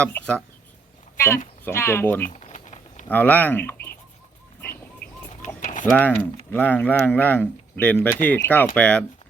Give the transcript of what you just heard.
สองตัวบน เอาล่าง ล่าง ล่าง ล่าง ล่าง เด่นไปที่98